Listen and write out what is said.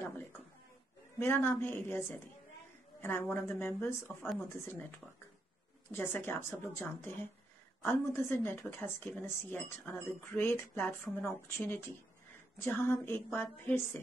अस्सलाम, मेरा नाम है Elia Zaidi and I am one of the members of Al Muntazir Network. जैसा कि आप सब लोग जानते हैं, Al Muntazir Network has given us yet another great platform and opportunity, जहां हम एक बार फिर से।